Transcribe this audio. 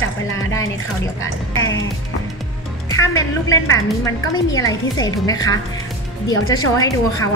จับเวลาได้ในคราวเดียวกัน แต่ ถ้าเป็นลูกเล่นแบบนี้มันก็ไม่มีอะไรพิเศษถูกไหมคะ เดี๋ยวจะโชว์ให้ดูค่ะ